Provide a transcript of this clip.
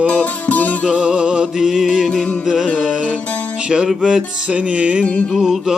Dağında dininde, şerbet senin dudağında.